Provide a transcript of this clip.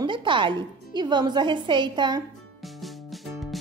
Detalhe. E vamos à receita!